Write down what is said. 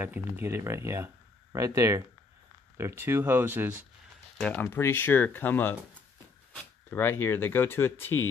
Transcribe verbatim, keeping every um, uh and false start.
I can get it right, yeah, right there. There are two hoses that I'm pretty sure come up to right here. They go to a T.